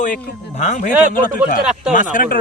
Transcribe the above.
একটু ভাঙ ভেঙে চন্দনা তুই খা। মাঝখানে।